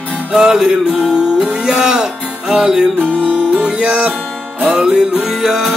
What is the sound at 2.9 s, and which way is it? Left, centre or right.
Music, right.